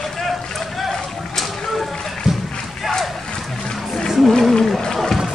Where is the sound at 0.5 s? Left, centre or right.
Centre.